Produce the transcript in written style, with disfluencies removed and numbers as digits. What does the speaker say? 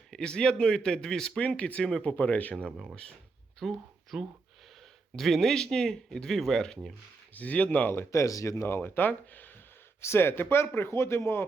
І з'єднуєте дві спинки цими поперечинами. Ось. Чух, чух. Дві нижні і дві верхні. З'єднали, теж з'єднали, так? Все, тепер приходимо.